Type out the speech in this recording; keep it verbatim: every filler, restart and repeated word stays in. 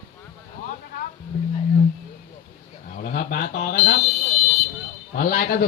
เอาละครับมาต่อกันครับ ออนไลน์กัน.